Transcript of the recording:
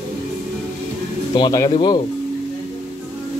তোমার টাকা দিব?